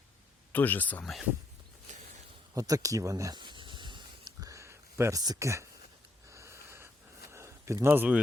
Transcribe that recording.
Той же самий. Отакі вони. Персики. Під назвою.